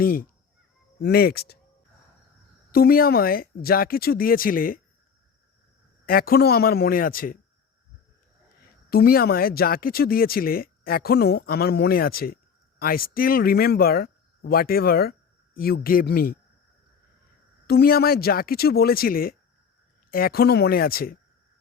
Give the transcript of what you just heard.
Next, তুমি আমায় যা কিছু দিয়েছিলে এখনও আমার মনে আছে। তুমি আমায় যা কিছু দিয়েছিলে এখনও আমার মনে আছে। I still remember whatever you gave me. তুমি আমায় যা কিছু বলেছিলে এখনও মনে আছে।